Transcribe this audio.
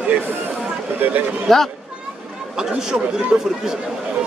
If they let him. Yeah? At which shop did you pay for the pizza?